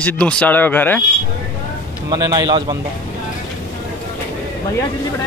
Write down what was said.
सिद्धू मूसेवाला का घर है, मने ना इलाज बंदा। भैया जल्दी।